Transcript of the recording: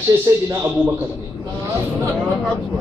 Ashe Sayyidina Abubakar ne.